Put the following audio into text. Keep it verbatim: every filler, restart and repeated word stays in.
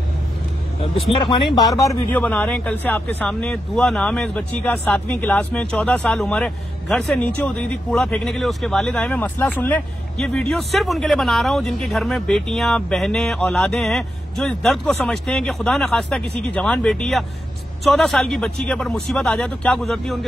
बिस्मिल्लाहिर्रहमानिर्रहीम। बार बार वीडियो बना रहे हैं कल से आपके सामने। दुआ नाम है इस बच्ची का, सातवीं क्लास में, चौदह साल उम्र है। घर से नीचे उतरी थी कूड़ा फेंकने के लिए, उसके वालिद आए में मसला सुन ले। ये वीडियो सिर्फ उनके लिए बना रहा हूँ जिनके घर में बेटियां, बहनें, औलादें हैं, जो इस दर्द को समझते हैं कि खुदा न खास्ता किसी की जवान बेटी या चौदह साल की बच्ची के ऊपर मुसीबत आ जाए तो क्या गुजरती है उनके।